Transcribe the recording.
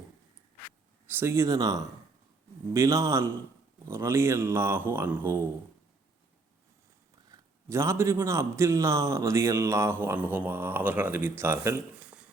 சையதுனா பிலால் ரலியல்லாஹு அன்ஹு. ஜாபிர் இப்னு அப்துல்லா ரலியல்லாஹு அன்ஹுமா அவர்கள் அறிவித்தார்கள்.